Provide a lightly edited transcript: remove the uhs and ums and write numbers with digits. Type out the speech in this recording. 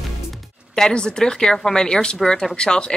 Tijdens de terugkeer van mijn eerste beurt heb ik zelfs